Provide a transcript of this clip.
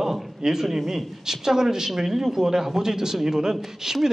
예수님이 십자가를 지시며 인류 구원의 아버지의 뜻을 이루는 힘이.